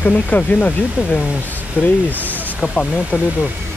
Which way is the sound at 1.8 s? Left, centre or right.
Left.